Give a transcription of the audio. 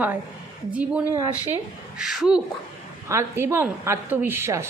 হয়, জীবনে আসে সুখ আর এবং আত্মবিশ্বাস।